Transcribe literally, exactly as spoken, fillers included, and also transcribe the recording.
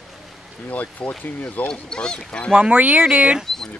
When you're like fourteen years old, it's the perfect time. One more year, dude. When you're